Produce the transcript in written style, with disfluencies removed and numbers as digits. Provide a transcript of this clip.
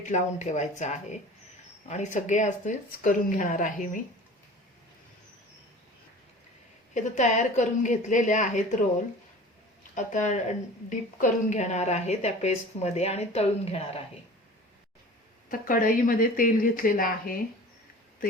लावून ठेवायचं आहे आणि सगळे असेच करून घेणार आहे मी. हे तर तयार करून घेतलेले आहेत रोल. आता डीप करून घेणार आहे त्या पेस्टमध्ये आणि तळून घेणार आहे. तर कढईमध्ये तेल घेतलेलं आहे.